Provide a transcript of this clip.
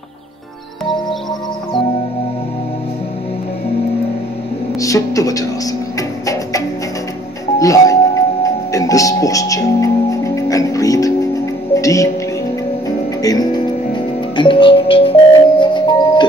Supta Vajrasana. Lie in this posture and breathe deeply in and out.